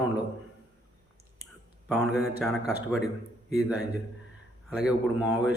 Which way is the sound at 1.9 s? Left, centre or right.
Centre.